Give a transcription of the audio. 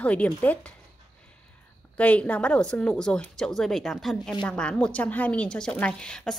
Thời điểm Tết cây đang bắt đầu sưng nụ rồi, chậu rơi 7-8 thân, em đang bán 120.000 cho chậu này. Và.